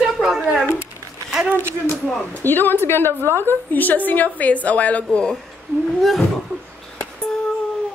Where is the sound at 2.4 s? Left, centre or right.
Left.